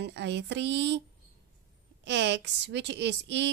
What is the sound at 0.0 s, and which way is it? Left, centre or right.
A woman's voice, right.